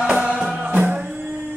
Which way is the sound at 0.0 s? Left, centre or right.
Centre.